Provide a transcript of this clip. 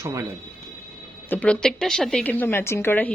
সময় লাগবে। তো প্রত্যেকটার সাথেই কিন্তু ম্যাচিং করা।